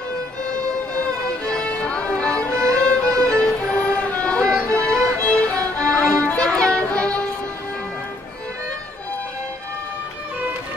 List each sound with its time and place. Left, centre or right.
0.5 s music: centre